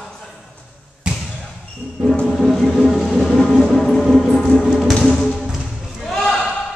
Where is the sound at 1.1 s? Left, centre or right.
Right.